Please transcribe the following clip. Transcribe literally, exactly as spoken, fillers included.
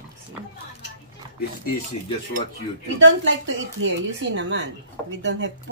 It's easy. Just watch YouTube. We don't like to eat here. You see naman. We don't have.